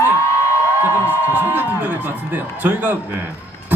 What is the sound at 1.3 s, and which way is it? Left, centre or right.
Speech, right.